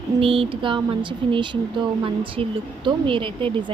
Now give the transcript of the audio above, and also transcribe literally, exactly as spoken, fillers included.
నీట్గా, మంచి ఫినిషింగ్తో, మంచి లుక్తో మీరైతే డిజైన్.